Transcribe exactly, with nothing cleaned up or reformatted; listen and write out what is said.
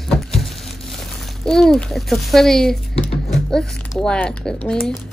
Ooh, it's a pretty, looks black with me.